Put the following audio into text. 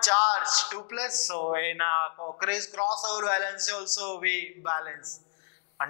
Charge 2 plus. So in a crossover valence also we balance.